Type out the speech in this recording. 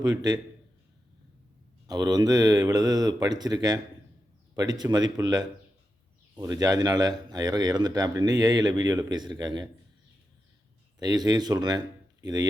போயிட்டு அவர் வந்து இவ்வளவு படிச்சிருக்கேன், படித்து மதிப்பில்லை, ஒரு ஜாதினால் நான் இறந்துட்டேன் அப்படின்னு ஏஐயில் வீடியோவில் பேசியிருக்காங்க. தயவுசெய்து சொல்கிறேன், இதை.